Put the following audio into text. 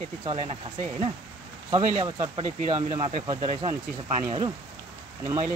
त्यति चलेन खासै होइन। सबैले अब चटपटे पिरो अमिलो मात्रै खोज्दो रहेछ अनि चिसो पानीहरू। अनि मैले।